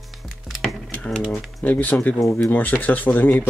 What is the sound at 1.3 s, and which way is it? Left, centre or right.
Typing, centre.